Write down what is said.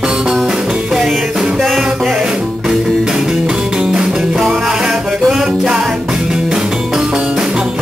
Today is your birthday. We're gonna have a good time.